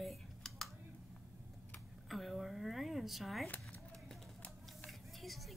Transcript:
Okay, we're right inside. It tastes like.